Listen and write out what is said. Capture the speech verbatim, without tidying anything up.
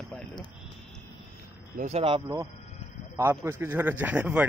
लो sir आप लो, आपको इसकी जरूरत ज़्यादा पड़े।